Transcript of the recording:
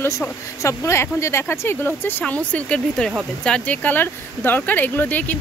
সবগুলো এখন যে দেখাচ্ছে এগুলো হচ্ছে শামু সিল্কের ভিতরে হবে। যার যে কালার দরকার এগুলো দিয়ে কিন্তু।